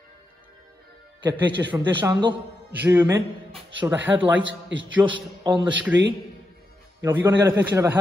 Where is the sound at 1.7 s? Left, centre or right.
Centre.